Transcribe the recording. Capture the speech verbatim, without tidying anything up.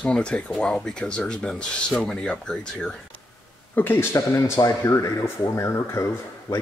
It's going to take a while because there's been so many upgrades here. Okay, stepping inside here at eight oh four Mariner Cove, Lake.